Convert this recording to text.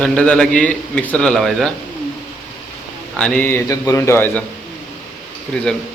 थंड झाला की मिक्सरला लावायचा आणि ह्याच्यात भरून ठेवायचा फ्रीजर.